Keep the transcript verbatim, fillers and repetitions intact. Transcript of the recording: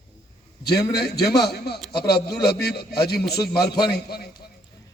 જેમણે જેમાં આપણા અબ્દુલ હબીબ હાજી મુસુદ માલફાણી.